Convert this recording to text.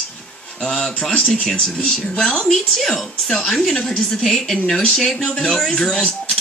Prostate cancer this year. Well, me too. So I'm going to participate in No Shave November. No, girls.